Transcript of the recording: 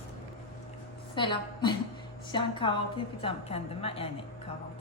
Selam. Şu an kahvaltı yapacağım kendime. Yani kahvaltı.